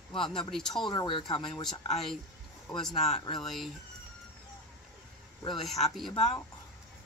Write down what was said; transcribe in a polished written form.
Well, nobody told her we were coming, which I was not really, really happy about.